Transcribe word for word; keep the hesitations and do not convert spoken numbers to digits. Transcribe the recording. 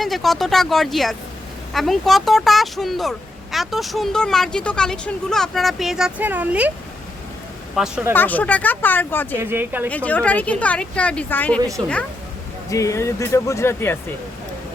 যে কতটা গর্জিয়াস এবং কতটা সুন্দর। এত সুন্দর মার্জিত কালেকশনগুলো আপনারা পেয়ে যাচ্ছেন অনলি পাঁচশো টাকা। পাঁচশো টাকা পার গজে। এই যে এই collection এই যে ওটারই কিন্তু আরেকটা ডিজাইন এটা কি না? খুবই সুন্দর। জি, এই যে দুইটা গুজরাটি আছে।